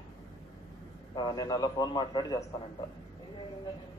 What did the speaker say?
నేను అలా ఫోన్ మాట్లాడి చేస్తానంట.